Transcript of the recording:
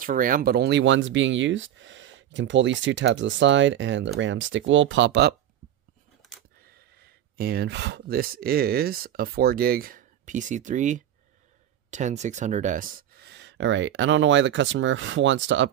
For RAM, but only one's being used. You can pull these two tabs aside and the RAM stick will pop up. And this is a 4 gig PC3 10600S. All right, I don't know why the customer wants to